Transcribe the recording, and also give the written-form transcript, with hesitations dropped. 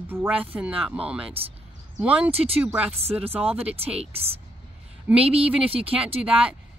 Breath in that moment. 1 to 2 breaths, that is all that it takes. Maybe even if you can't do that,